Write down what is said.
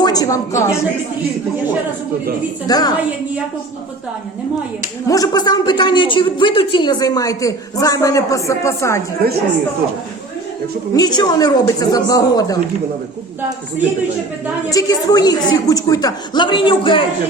Очі вам кажу. Тетяна Петрівна, я ще раз говорю, дивіться, немає ніякого клопотання, немає. У нас. Може, поставимо питання, чи ви доцільно займаєте займане посаді? Знаєш, що мені теж? Якщо Нічого не робиться за 2 года. тоді вона виходила. Так, слідуюче питання. Тільки своїх всіх кучкуйте. Лаврінюк.